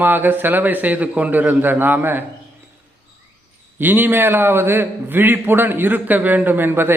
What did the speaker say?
செலவை செய்து கொண்டிருந்த நாம இனிமேலாவது விழிப்புடன் இருக்க வேண்டும் என்பதை.